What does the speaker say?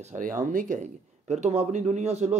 सरेआम नहीं कहेंगे। फिर तुम अपनी दुनिया से लो।